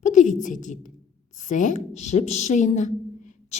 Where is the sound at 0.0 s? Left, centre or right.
Left.